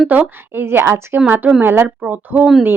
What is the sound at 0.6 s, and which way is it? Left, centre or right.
Speech, right.